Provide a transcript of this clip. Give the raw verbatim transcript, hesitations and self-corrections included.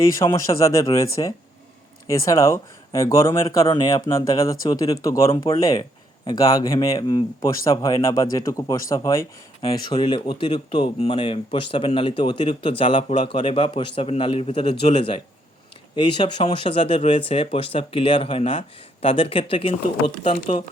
এই সমস্যা যাদের রয়েছে, এছাড়াও গরমের কারণে আপনার দেখা যাচ্ছে অতিরিক্ত গরম পড়লে গা ঘেমে প্রস্রাব হয় না, বা যেটুকু প্রস্রাব হয় শরীরে অতিরিক্ত মানে প্রস্রাবের নালিতে অতিরিক্ত জ্বালা পোড়া করে বা প্রস্রাবের নালির ভিতরে জ্বলে যায়, এই সব সমস্যা যাদের রয়েছে, প্রস্রাব ক্লিয়ার হয় না, তাদের ক্ষেত্রে কিন্তু অত্যন্ত।